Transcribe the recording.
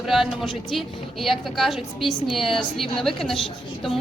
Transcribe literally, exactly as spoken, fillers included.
В реальному житті, і, як то кажуть, з пісні слів не викинеш. Тому.